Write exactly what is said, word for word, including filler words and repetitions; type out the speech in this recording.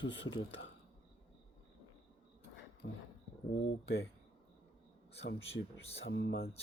수수료다. 오백삼십삼만.